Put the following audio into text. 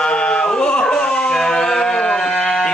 Wow.